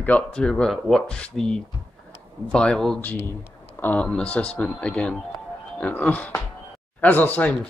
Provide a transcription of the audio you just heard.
Got to watch the biology assessment again. As I was saying.